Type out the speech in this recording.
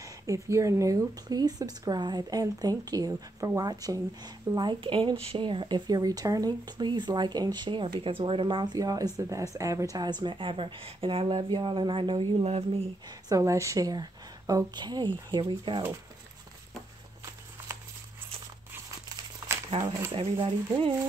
If you're new, please subscribe and thank you for watching. Like and share. If you're returning, please like and share because word of mouth, y'all, is the best advertisement ever. And I love y'all and I know you love me. So let's share. Okay, here we go. How has everybody been?